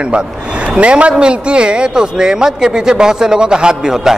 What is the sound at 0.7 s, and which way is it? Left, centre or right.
A man's voice, right.